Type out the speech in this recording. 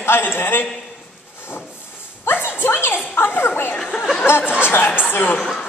Hiya, Danny. What's he doing in his underwear? That's a tracksuit.